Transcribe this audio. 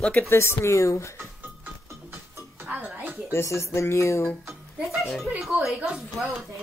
Look at this new. I like it. This is the new. That's actually pretty cool. It goes well with it.